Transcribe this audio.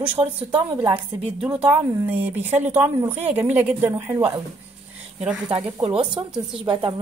خالص في الطعم، بالعكس بيدوله طعم، بيخلي طعم الملوخية جميلة جدا وحلوه قوي. يا رب تعجبكم الوصفة، ما تنسوش بقى تعملوا.